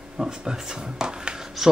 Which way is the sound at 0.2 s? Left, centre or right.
Centre.